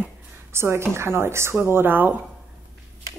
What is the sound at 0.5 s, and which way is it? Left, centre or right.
Speech, right.